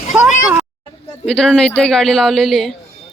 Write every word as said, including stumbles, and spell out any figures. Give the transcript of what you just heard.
मित्रांनो, इथे गाडी लावलेली आहे.